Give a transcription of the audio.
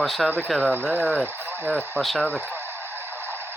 Başardık herhalde. Evet. Evet, başardık.